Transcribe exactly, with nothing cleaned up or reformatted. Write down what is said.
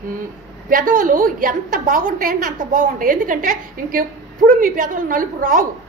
పెదవులు ఎంత బాగుంటాయంటే అంత బాగుంటాయి. ఎందుకంటే ఇంకెప్పుడు మీ పెదవులు నలుపు రావు.